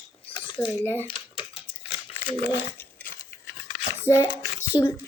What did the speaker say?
Şöyle. Şöyle. Size şimdi.